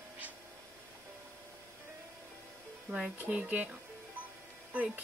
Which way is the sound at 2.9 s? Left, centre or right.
Centre.